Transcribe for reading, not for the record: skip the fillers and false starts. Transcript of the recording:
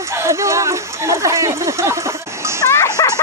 Aduh.